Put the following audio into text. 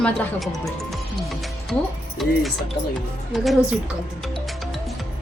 ಮಾತ್ರ ಹಾಕಕ್ ಹೋಗ್ಬೇಡಿ. ಹ್ಞೂ. ಏ, ಸಕ್ಕತ್ತಾಗಿದೆ. ಇವಾಗ ರೋಸ್ ಇಟ್ಕೊತೀನಿ.